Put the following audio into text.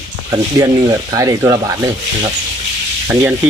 คันเดือนหนึ่งก็ขายได้ตัวละบาทเลยนะครับ คันเดือนที่